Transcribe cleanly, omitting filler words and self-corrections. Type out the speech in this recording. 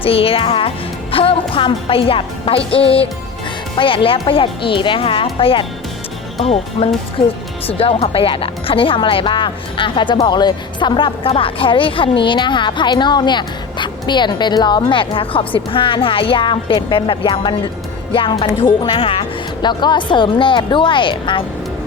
นะคะเพิ่มความประหยัดไปอีก ประหยัดแล้วประหยัดอีกนะคะ ประหยัด โอ้โห มันคือสุดยอดของความประหยัดอะคันนี้ทำอะไรบ้าง อ่ะแพรจะบอกเลยสำหรับกระบะแครี่คันนี้นะคะ ภายนอกเนี่ย เปลี่ยนเป็นล้อแม็กนะคะขอบ 15 นะคะ ยางเปลี่ยนเป็นแบบยางบรรทุกนะคะ แล้วก็เสริมแหนบด้วยมา